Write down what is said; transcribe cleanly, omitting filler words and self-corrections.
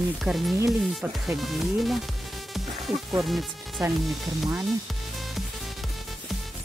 Не кормили, не подходили. Их кормят специальными кормами.